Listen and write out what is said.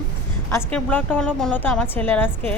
আজকের ব্লগটা হলো মূলত আমার ছেলের আজকে।